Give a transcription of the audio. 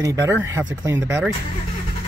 Any better? Have to clean the battery.